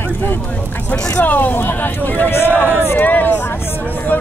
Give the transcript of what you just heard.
Put the zone.